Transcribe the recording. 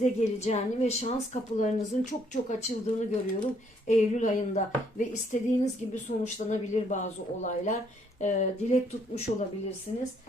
Geleceğini ve şans kapılarınızın çok çok açıldığını görüyorum Eylül ayında ve istediğiniz gibi sonuçlanabilir bazı olaylar. Dilek tutmuş olabilirsiniz.